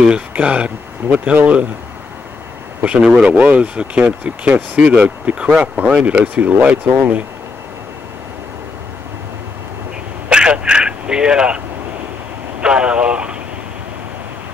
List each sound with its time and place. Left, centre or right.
0.3 s speech: right
2.8 s speech: right
10.3 s speech: centre